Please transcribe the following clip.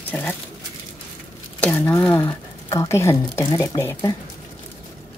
Xà lách cho nó có cái hình cho nó đẹp đẹp á.